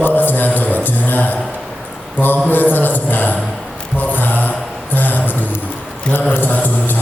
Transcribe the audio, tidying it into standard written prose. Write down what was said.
ว่าราชการจังหวัดชัยนาท พร้อมด้วยข้าราชการพ่อค้าข้าบดีและประชาชนชาว